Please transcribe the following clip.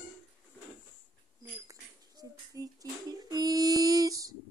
No, please, please, please, please.